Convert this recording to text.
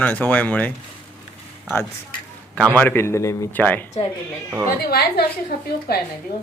सवयमुळे आज कामार पिल्लेले मी चाय. चाय पिल्लेले. हो. कधी वायच अशी पिऊक काय नाही दिवस.